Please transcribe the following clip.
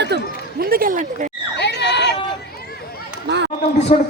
ముందుకెళ్ళండి. తీసుకోండి.